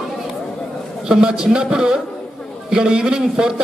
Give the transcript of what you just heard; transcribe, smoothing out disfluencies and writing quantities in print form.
So మా చిన్నప్పుడు ఇక్కడ ఈవినింగ్ 4.